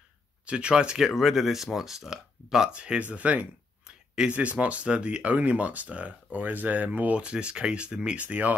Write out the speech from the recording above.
to try to get rid of this monster. But here's the thing. Is this monster the only monster, or is there more to this case than meets the eye?